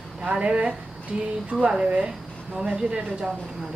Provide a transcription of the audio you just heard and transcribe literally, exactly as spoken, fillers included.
ဒါလည်းပဲဒီနှစ်ကလည်းပဲ normal ဖြစ်တဲ့အတွက်ကြောင့်မို့ဒီမှာ